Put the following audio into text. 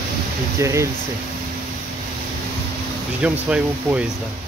Эти рельсы. Ждем своего поезда.